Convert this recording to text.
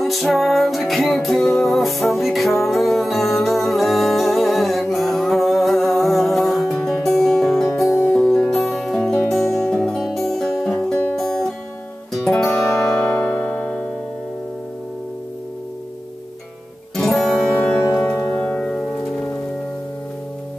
I'm trying to keep you from becoming an enigma.